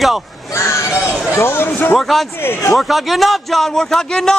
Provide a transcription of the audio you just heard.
Go. Work on getting up, John. Work on getting up.